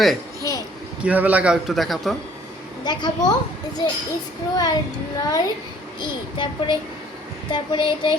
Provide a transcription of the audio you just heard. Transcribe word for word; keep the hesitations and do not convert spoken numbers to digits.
হ্যাঁ। কিভাবে লাগাও একটু দেখাও তো। দেখাবো যে স্ক্রু আর লর ই, তারপরে তারপরে এটা।